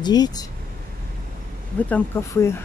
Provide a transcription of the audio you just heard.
В этом кафе.